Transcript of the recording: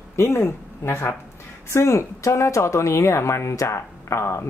นิดนึงนะครับ ซึ่งเจ้าหน้าจอตัวนี้เนี่ยมันจะ